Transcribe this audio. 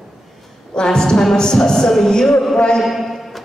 Last time I saw some of you, right?